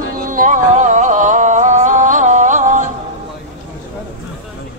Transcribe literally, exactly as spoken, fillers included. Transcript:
Allah.